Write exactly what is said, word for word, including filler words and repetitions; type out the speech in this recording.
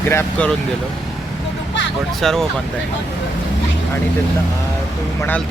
Grab करून गेलो, पण सर्व बंद आहे. आणि त्यांना अं, तुम्ही म्हणाल.